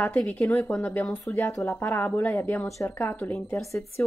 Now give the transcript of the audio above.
Ricordatevi che noi quando abbiamo studiato la parabola e abbiamo cercato le intersezioni